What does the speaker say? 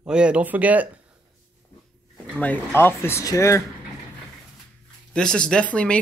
Oh yeah, don't forget my office chair. This is definitely made